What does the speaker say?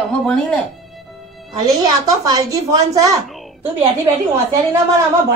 આમાં ભણી લે. અલી, આ તો 5G phone છે. તું બેઠી બેઠી હોશિયારી ના માર, આમાં.